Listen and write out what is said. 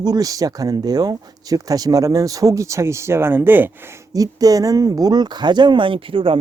시작하는데요. 즉 다시 말하면 속이 차기 시작하는데 이때는 물을 가장 많이 필요로 합니다.